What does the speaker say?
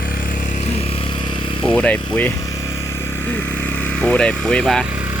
ปูได้ปุ๋ย ปูได้ปุ๋ยมา